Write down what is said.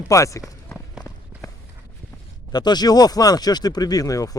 Пасік. Та то ж його фланг, чого ж ти прибіг на його фланг?